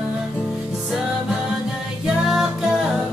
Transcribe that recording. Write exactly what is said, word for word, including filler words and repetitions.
Sa mga yakap.